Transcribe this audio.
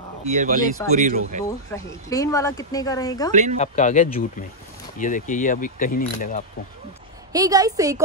ये वाली पूरी रो है वो रहेगी। प्लेन वाला कितने का रहेगा? प्लेन आपका आ गया जूट में। ये देखिए, ये अभी कहीं नहीं मिलेगा आपको। हे गाइस, एक।